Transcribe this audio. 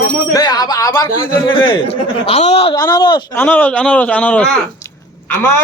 আবার কি জন্য রে? আনারস, আনারস, আনারস, আনারস, আনারস। আমার।